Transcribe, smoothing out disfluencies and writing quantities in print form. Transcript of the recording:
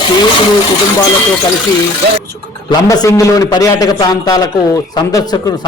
స్నేహితులు, కుటుంబాలతో కలిసి లంబసింగిలోని పర్యాటక ప్రాంతాలకు.